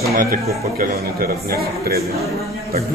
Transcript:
Тематику, покяль они тераз нє су в триєди. Так.